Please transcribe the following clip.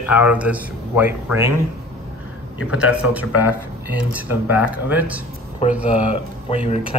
Out of this white ring, you put that filter back into the back of it where you would connect.